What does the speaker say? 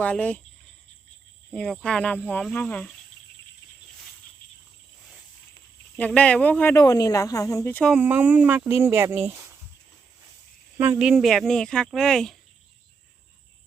เลย นี่แบบข้าวน้ำหอมเฮาค่ะ อยากได้อะโวคาโดนี่แหละค่ะท่านผู้ชมมันมักดินแบบนี้ มักดินแบบนี้คักเลย